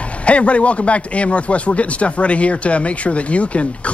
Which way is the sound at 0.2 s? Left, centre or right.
Left.